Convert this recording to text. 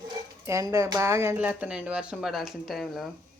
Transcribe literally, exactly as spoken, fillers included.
ఎండ బాగా ఎండలేస్తున్నాయండి వర్షం పడాల్సిన టైంలో.